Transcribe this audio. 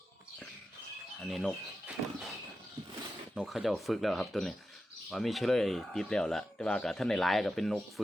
อันนี้นกเขาเจ้าฝึกแล้วครับตัวนี้ ว่ามีเฉลยติดแล้วล่ะแต่ว่าก็ท่านในหลายก็เป็นนกฝึก